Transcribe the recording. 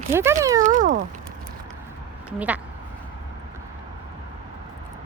대단해요. 갑니다.